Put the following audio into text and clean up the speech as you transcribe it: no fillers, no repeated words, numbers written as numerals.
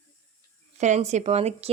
Friends, இப்போ வந்து.